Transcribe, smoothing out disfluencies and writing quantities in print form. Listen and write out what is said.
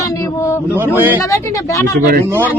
నీవు నిలబెట్టిన బ్యానర్.